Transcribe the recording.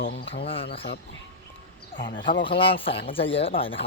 ลงข้างล่างนะครับ เดี๋ยวถ้าลงข้างล่างแสงมันจะเยอะหน่อยนะครับ